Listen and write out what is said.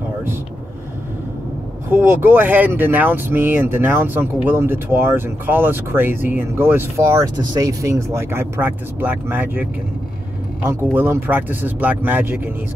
Who will go ahead and denounce me and denounce Uncle Willem de Thouars and call us crazy and go as far as to say things like I practice black magic and Uncle Willem practices black magic and he's